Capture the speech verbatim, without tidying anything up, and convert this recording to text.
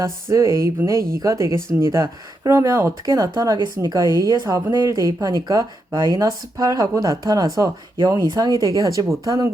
에이분의 이가 되겠습니다. 그러면 어떻게 나타나겠습니까? 에이에 사분의 일 대입하니까 마이너스 팔 하고 나타나서 영 이상이 되게 하지 못하는.